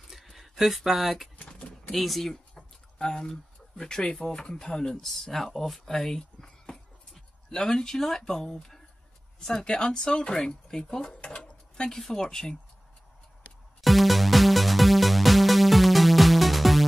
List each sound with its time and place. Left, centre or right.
0.1 s a sound: centre
0.9 s speech: centre
1.9 s speech: centre
2.5 s speech: centre
11.7 s a sound: centre
12.0 s speech: centre
13.7 s music: centre